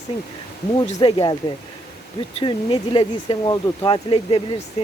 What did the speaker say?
Mucize geldi. Bütün ne dilediysen oldu. Tatile gidebilirsin.